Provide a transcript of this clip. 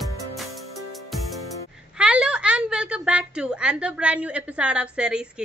Hello and welcome back to another brand new episode of Cery's.